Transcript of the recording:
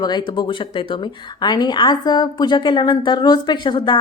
बघा, इथं बघू शकताय तुम्ही. आणि आज पूजा केल्यानंतर रोजपेक्षा सुद्धा.